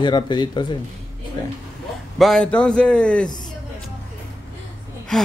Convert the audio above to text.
Rapidito, sí. Va, entonces.